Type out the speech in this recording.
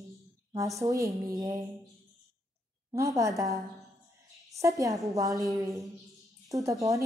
ငါစိုးရိမ်မိတယ်။ငါဘာသာဆပ်ပြာပူဖောင်းလေးတွေသူ့သဘောနဲ့။